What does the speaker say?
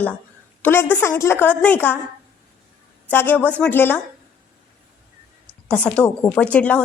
तुला एकदा सांगितलं कळत नाही का? जागेवर बस म्हटलेलं. तसा तो खूपच चिडला होता.